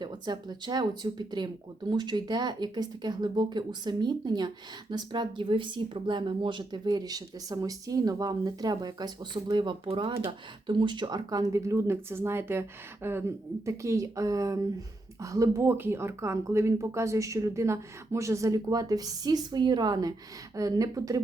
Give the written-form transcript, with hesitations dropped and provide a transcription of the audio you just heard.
Оце плече, оцю підтримку, тому що йде якесь таке глибоке усамітнення. Насправді ви всі проблеми можете вирішити самостійно, вам не треба якась особлива порада, тому що аркан відлюдник — це, знаєте, такий глибокий аркан, коли він показує, що людина може залікувати всі свої рани, не потребує.